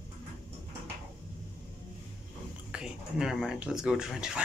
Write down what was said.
Okay, never mind, let's go to 25.